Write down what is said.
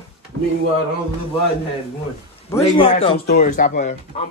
Meanwhile, the only little I had is one. Bro, you had two stories. Stop playing.